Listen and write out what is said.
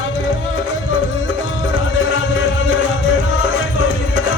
Radhe Radhe Radhe Radhe Radhe Govinda.